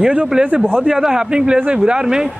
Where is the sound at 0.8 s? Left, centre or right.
Centre.